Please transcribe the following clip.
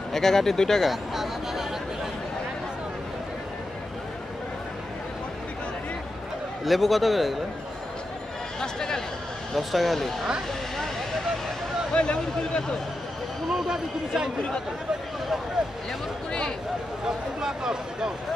এক এক আটি 2 টাকা। লেবু কত করে এগুলো? 10 টাকা। 10 টাকা আলি। লেবুর কুড়ি কত? লেবুর কুড়ি।